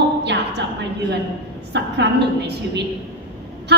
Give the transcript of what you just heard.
อยากจะมาเยือนสักครั้งหนึ่งในชีวิต